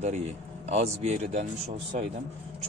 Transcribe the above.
iyi. Az bir yeri delmiş olsaydım.